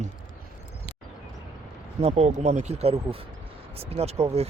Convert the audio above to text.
Na połogu mamy kilka ruchów wspinaczkowych.